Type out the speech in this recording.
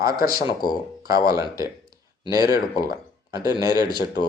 ఆకర్షణకు కావాలంటే నేరేడు పుల్ల అంటే నేరేడు చెట్టు.